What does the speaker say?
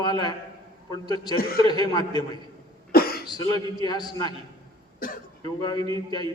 आलाय, पण तो चरित्र हे माध्यम आहे, सलग इतिहास नाही. योगायोगाने त्या.